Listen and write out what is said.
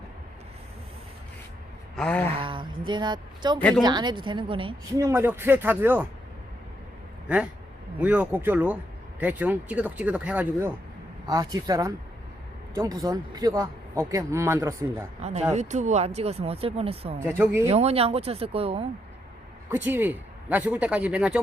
아, 아, 이제 나 점프 이제 안 해도 되는 거네. 16마력 트랙타도요. 예? 우여곡절로 대충 찌그덕찌그덕 해가지고요. 아, 집사람 점프선 필요가 없게 만들었습니다. 아, 나 자, 유튜브 안 찍었으면 어쩔 뻔했어. 자, 저기. 영원히 안 고쳤을 거요. 그치. 나 죽을 때까지 맨날 점프.